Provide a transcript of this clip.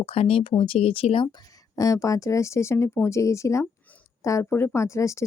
ওখানে পৌঁছে গেছিলাম, পাঁচড়া স্টেশনে পৌঁছে গেছিলাম। তারপরে পাঁচড়া।